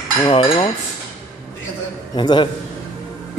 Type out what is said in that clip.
Hvor har du nå? En til.